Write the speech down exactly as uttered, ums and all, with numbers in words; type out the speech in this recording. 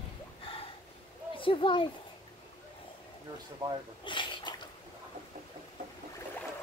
I survived. You're a survivor.